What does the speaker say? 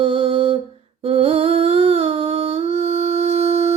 ఊ.